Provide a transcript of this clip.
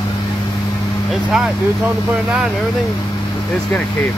It's hot, dude. Told him to put it on and everything. It's gonna cave.